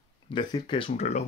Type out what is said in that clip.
Decir que es un reloj